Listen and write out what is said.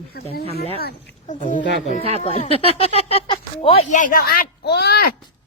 จะทำแล้ว ขอบคุณค่าก่อน ข้าวก่อน โอ้ยใหญ่เราอัดโอ้ย